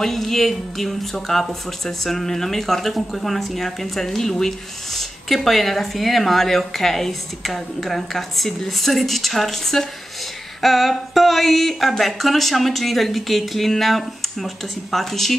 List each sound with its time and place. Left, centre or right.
0.0 s speech: centre